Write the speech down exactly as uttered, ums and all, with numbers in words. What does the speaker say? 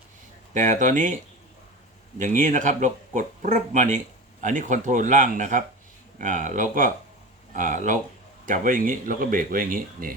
แต่ตอนนี้ อย่างนี้นะครับเรากดปึ๊บมานี่อันนี้ control ล่างนะครับอ่าเราก็ อ่าเราจับไว้อย่างนี้เราก็เบรกไว้อย่างนี้นี่